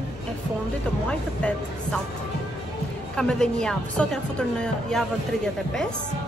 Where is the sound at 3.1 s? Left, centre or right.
Centre.